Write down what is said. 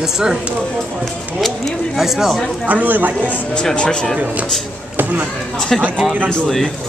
Yes, sir. Nice spell. I really like this. I'm just gonna Trish it. I like doing it on Obviously.